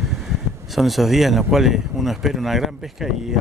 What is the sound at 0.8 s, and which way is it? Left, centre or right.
Speech, centre.